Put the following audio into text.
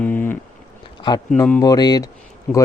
8 নম্বরের।